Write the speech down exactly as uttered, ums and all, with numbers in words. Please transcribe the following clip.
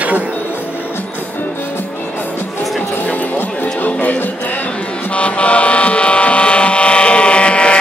S tím celkem by mohli něco dokázat.